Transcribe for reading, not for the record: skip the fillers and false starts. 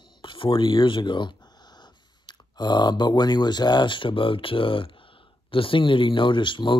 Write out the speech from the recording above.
40 years ago. But when he was asked about the thing that he noticed most